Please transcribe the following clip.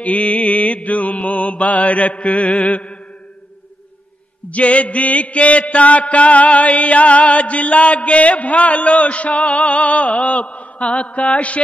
ঈদ মোবারক। যেদিকে তাকাই আজ লাগে ভালো সব, আকাশে।